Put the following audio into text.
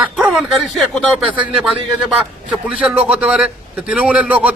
আক্রমণকারী সে কোথাও প্যাসেজ নিয়ে পালিয়ে গেছে, বা সে পুলিশের লোক হতে পারে, সে তৃণমূলের লোক হতে।